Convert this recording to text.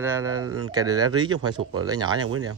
cây này lá rí chứ không phải thuộc lá nhỏ nha quý anh em.